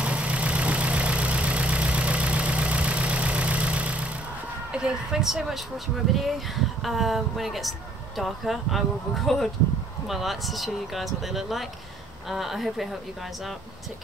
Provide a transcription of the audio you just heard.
Okay, thanks so much for watching my video. When it gets darker, I will record my lights to show you guys what they look like. I hope it helped you guys out. Take care.